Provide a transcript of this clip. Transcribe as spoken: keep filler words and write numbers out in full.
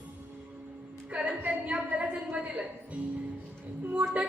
कारण त्यांनी आपल्याला जन्म दिलाय, मोठं.